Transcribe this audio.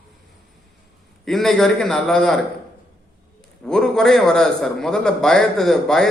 இன்னைக்கு வரைக்கும் நல்லா தான் இருக்கு, ஒரு குறையும் வராது சார். முதல்ல பயத்தை.